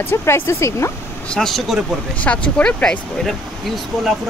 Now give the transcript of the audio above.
আচ্ছা, প্রাইস তো সেম না? 700 করে পড়বে। 700 করে প্রাইস পড়বে। এটা ইউজ করলে।